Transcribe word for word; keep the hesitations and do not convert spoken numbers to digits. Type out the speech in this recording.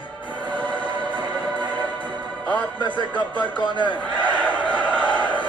आप में से गब्बर कौन है?